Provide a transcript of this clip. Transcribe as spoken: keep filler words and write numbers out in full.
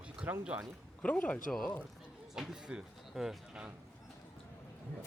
혹시 그랑조 아니? 그런 줄 알죠. 원피스. 예. 랑.